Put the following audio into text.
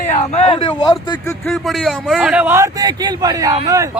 அவருடைய வார்த்தைக்கு கீழ்ப்படியாமல், அவருடைய வார்த்தையை கீழ்ப்படியாமல்.